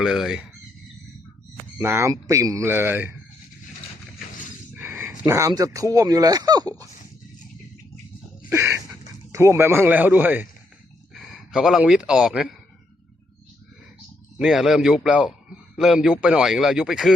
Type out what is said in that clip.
เลย น้ำปิ่มเลย น้ำจะท่วมอยู่แล้ว ท่วมไปมั่งแล้วด้วย เขากำลังวิทย์ออกนะ เนี่ยเริ่มยุบแล้ว เริ่มยุบไปหน่อยแล้วยุบไปครึ่ง